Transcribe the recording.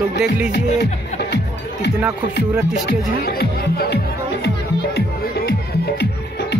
लोग देख लीजिए कितना खूबसूरत स्टेज है।